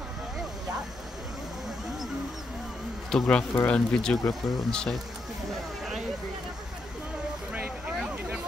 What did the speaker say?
Photographer and videographer on site.